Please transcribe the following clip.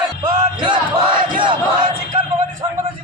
শিক্ষার প্রগতি সংবাদ।